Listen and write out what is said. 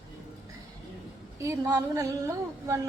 ఈ 4 నెలల్లో వాళ్ళు.